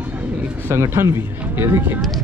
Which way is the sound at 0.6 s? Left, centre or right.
Right.